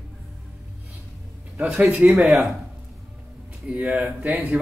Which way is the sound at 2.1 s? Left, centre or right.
Centre.